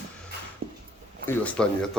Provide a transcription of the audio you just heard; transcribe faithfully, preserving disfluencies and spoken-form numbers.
І останній етап.